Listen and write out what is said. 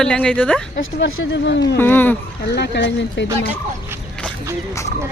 ಅಲ್ಲಿ ಹೆಂಗೈತದ? ಎಷ್ಟು ವರ್ಷದ ಎಲ್ಲ ಕೆಳಗೆ ನಿಂತ ಇದು.